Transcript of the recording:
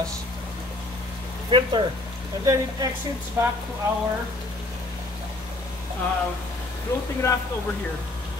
Filter. And then it exits back to our floating raft over here.